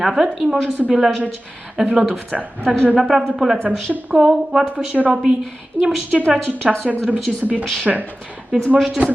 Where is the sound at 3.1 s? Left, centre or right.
Centre.